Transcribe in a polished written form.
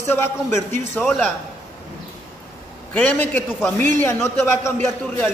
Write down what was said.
Se va a convertir sola. Créeme que tu familia no te va a cambiar tu realidad.